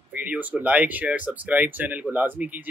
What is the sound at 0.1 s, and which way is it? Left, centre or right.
Speech, right.